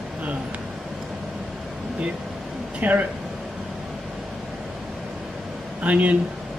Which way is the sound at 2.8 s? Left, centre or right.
Right.